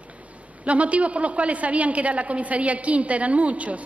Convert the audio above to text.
Los motivos por los cuales sabían que era la comisaría quinta eran muchos.